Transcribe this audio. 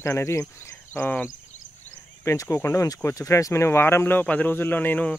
అనేది పెంచుకోకుండా ఉంచుకోవచ్చు. ఫ్రెండ్స్, నేను వారంలో 10 రోజుల్లో నేను